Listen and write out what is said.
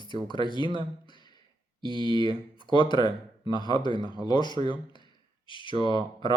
України. І вкотре нагадую, наголошую, що